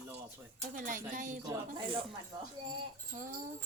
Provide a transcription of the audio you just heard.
รอเพิ่น ก็เป็นไรไก่ ก่อน ไปลงมันบ่ เออ